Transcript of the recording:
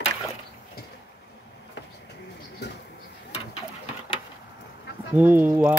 우와.